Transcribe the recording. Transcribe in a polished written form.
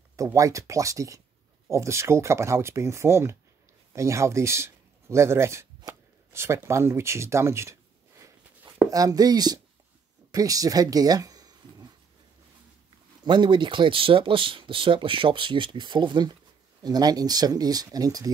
The white plastic of the skull cap and how it's being formed. Then you have this leatherette sweatband which is damaged. These pieces of headgear, when they were declared surplus, the surplus shops used to be full of them in the 1970s and into the